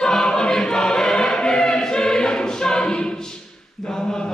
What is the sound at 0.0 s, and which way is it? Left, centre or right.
Choir, centre.